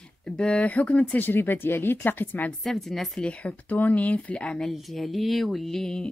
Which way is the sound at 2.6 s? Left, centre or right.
Centre.